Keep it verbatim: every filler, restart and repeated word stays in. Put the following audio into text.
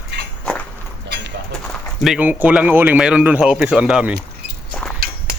Hindi, kung kulang ang uling, mayroon doon sa office, oh, ang dami.